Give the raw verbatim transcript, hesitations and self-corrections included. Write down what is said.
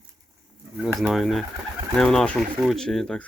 Не знаю, не, не в нашому случаї, так.